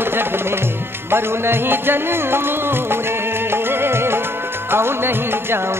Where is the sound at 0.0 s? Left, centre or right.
Right.